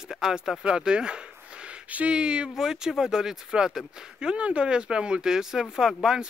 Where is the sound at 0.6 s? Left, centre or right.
Right.